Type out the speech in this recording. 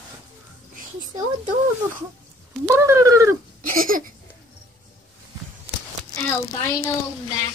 He's so adorable. Albino.